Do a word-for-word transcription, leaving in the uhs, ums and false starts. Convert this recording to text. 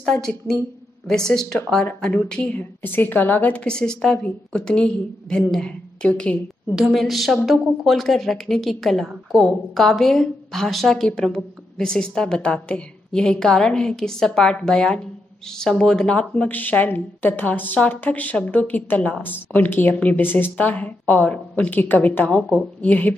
जितनी विशिष्ट और अनूठी है, इसकी कलागत विशेषता भी उतनी ही भिन्न है, क्योंकि धूमिल शब्दों को खोलकर रखने की कला को काव्य भाषा की प्रमुख विशेषता बताते हैं। यही कारण है कि सपाट बयानी, संबोधनात्मक शैली तथा सार्थक शब्दों की तलाश उनकी अपनी विशेषता है और उनकी कविताओं को यही।